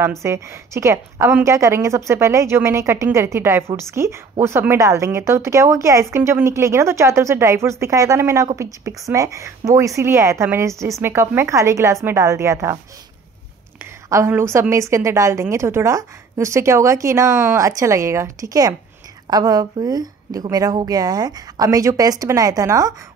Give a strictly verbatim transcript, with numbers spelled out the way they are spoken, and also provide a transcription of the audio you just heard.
से, ठीक है। अब हम क्या करेंगे, सबसे पहले जो मैंने कटिंग करी थी ड्राई फ्रूट्स की वो सब में डाल देंगे। तो, तो क्या हुआ कि आइसक्रीम जब निकलेगी ना तो चारों तरफ से ड्राई फ्रूट्स दिखाया था ना मैंने आपको पिक्स में, वो इसीलिए आया था। मैंने इसमें कप में खाली गिलास में डाल दिया था। अब हम लोग सब में इसके अंदर डाल देंगे थोड़ा थोड़ा, उससे क्या होगा कि ना अच्छा लगेगा, ठीक है। अब अब देखो मेरा हो गया है। अब मैं जो पेस्ट बनाया था ना।